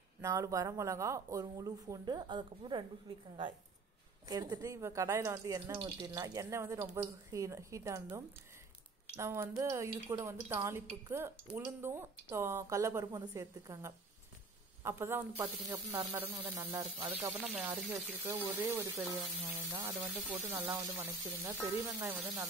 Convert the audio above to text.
4 வரமிளகா, ஒரு முழு பூண்டு, அதுக்கப்புறம் 2 புளிக்கங்காய் எடுத்துகிட்டு இப்போ கடாயில் வந்து எண்ணெய் ஊற்றிடலாம். எண்ணெய் வந்து ரொம்ப ஹீட்டாக இருந்தும் நம்ம வந்து இது கூட வந்து தாளிப்புக்கு உளுந்தும் கடலப்பருப்பும் வந்து சேர்த்துக்கோங்க. அப்போ தான் வந்து பார்த்துட்டிங்க அப்படின்னா நர நரன்னு வந்து நல்லாயிருக்கும். அதுக்கப்புறம் நம்ம அரிஞ்சு வச்சுருக்கிற ஒரே ஒரு பெரிய வெங்காயம் தான், அதை வந்து போட்டு நல்லா வந்து வணக்கிடுங்க. பெரிய வெங்காயம் வந்து நல்லா